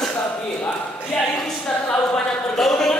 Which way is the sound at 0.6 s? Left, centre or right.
Left.